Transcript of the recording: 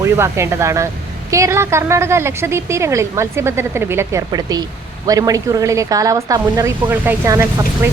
ഒഴിവാക്കേണ്ടതാണ്. കേരള, കർണാടക, ലക്ഷദ്വീപ് തീരങ്ങളിൽ മത്സ്യബന്ധനത്തിന് വിലക്കേർപ്പെടുത്തി. വരും മണിക്കൂറുകളിലെ കാലാവസ്ഥാ മുന്നറിയിപ്പുകൾക്കായി ചാനൽ സബ്സ്ക്രൈബ്.